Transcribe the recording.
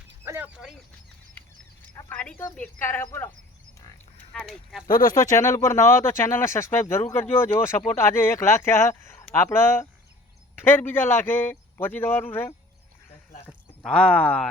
અલે આ પાડી તો બેકાર હે, બોલો. આ રહી. તો દોસ્તો, ચેનલ પર નવા હો તો ચેનલને સબસ્ક્રાઈબ જરૂર કરજો. જેવો સપોર્ટ આજે 1 લાખ થયા છે, આપણે ફેર બીજા લાખે પહોંચી જવાનું છે. હા.